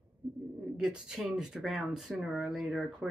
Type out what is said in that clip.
Gets changed around sooner or later.